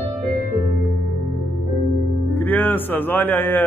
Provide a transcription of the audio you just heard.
Crianças, olha aí.